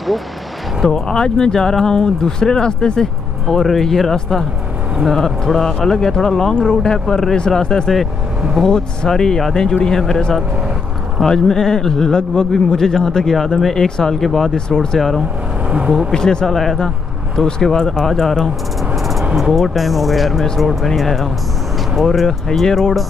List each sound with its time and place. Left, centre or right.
0.8 s speech: centre
3.4 s speech: centre
13.8 s speech: centre
14.2 s speech: centre
14.5 s speech: centre
15.0 s speech: centre
16.1 s speech: centre
18.9 s a sound: centre
19.5 s speech: centre